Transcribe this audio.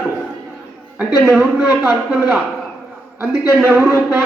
అంటే నెహ్రూని ఒక అంకుల్గా, అందుకే నెహ్రూ.